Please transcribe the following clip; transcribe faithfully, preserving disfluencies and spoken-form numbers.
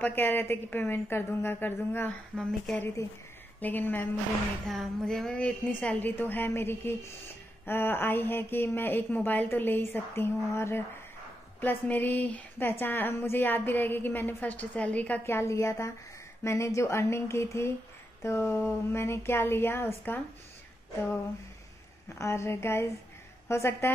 पापा कह रहे थे कि पेमेंट कर दूंगा कर दूंगा, मम्मी कह रही थी, लेकिन मैं मुझे नहीं था। मुझे इतनी सैलरी तो है मेरी कि आई है कि मैं एक मोबाइल तो ले ही सकती हूँ, और प्लस मेरी पहचान, मुझे याद भी रहेगी कि मैंने फर्स्ट सैलरी का क्या लिया था, मैंने जो अर्निंग की थी तो मैंने क्या लिया उसका। तो और गाइस हो सकता है।